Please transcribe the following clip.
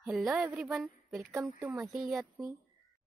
Hello everyone, welcome to Magizh Yathni.